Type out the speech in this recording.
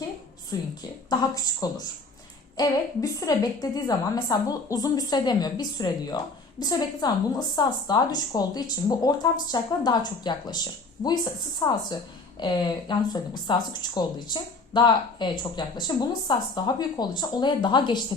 Suyunki daha küçük olur. Evet, bir süre beklediği zaman, mesela bu uzun bir süre demiyor, bir süre diyor. Bir süre beklediği zaman bunun ısı sahası daha düşük olduğu için bu ortam sıcaklığına daha çok yaklaşır. Bu ise ısı sahası, yanlış söyledim, ısı sahası küçük olduğu için daha çok yaklaşır. Bunun ısı sahası daha büyük olduğu için olaya daha geç.